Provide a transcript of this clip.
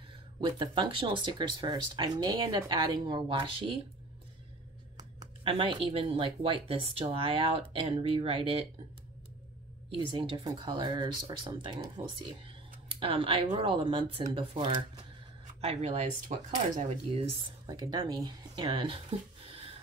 With the functional stickers first. I may end up adding more washi. I might even like white this July out and rewrite it using different colors or something. We'll see. I wrote all the months in before I realized what colors I would use, like a dummy, and